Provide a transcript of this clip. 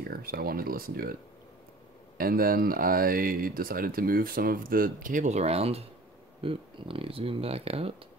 Here, so I wanted to listen to it. And then I decided to move some of the cables around. Oop, let me zoom back out.